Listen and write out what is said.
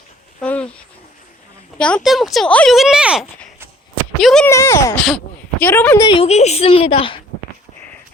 응. 양떼 목장, 여기 있네! 여기 있네! 여러분들 여기 있습니다.